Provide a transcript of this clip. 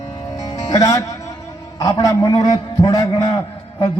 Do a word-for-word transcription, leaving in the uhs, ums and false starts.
કદાચ આપણા મનોરથ થોડા ઘણા.